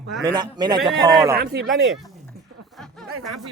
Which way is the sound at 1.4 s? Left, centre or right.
Right.